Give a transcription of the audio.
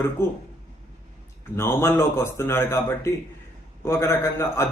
వరకు నవమంలోకి వస్తున్నాడు కాబట్టి ఒక రకంగా.